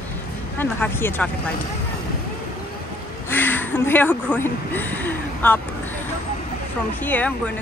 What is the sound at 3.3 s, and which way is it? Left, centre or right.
Speech, centre.